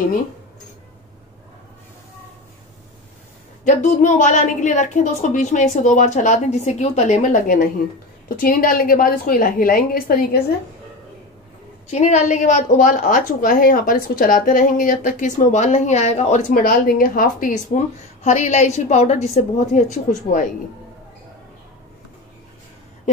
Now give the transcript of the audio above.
चीनी। जब दूध में उबाल आने के लिए रखें तो उसको बीच में 1 से 2 बार चला दें, जिससे कि वो तले में लगे नहीं। तो चीनी डालने के बाद इसको हिलाएंगे इस तरीके से। चीनी डालने के बाद उबाल आ चुका है, यहाँ पर इसको चलाते रहेंगे जब तक कि इसमें उबाल नहीं आएगा। और इसमें डाल देंगे ½ टी स्पून हरी इलायची पाउडर, जिससे बहुत ही अच्छी खुशबू आएगी।